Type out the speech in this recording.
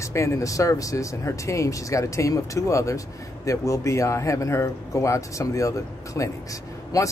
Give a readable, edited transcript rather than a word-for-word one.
Expanding the services and her team, she's got a team of two others that will be having her go out to some of the other clinics. Once